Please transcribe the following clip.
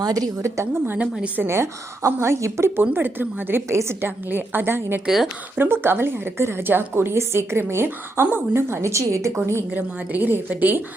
மாதிரி ஒரு தங்கமான மனுஷனை அம்மா இப்படி புண்படுத்துற மாதிரி பேசிட்டாங்களே, அதான் எனக்கு ரொம்ப கவலையா இருக்கு ராஜா. கூடிய சீக்கிரமே அம்மா உன்னை மன்னிச்சு ஏத்துக்கணுங்கிற மாதிரி ரேவதி.